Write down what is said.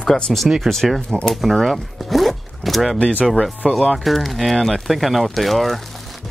I've got some sneakers here. We'll open her up. Grab these over at Foot Locker, and I think I know what they are.